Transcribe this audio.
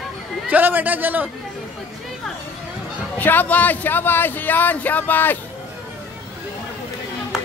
चलो बेटा चलो, शाबाश शाबाश यान शाबाश।